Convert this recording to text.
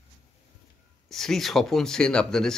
শ্রী স্বপন সেন আপনাদের।